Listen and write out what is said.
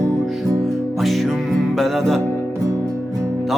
Başım belada.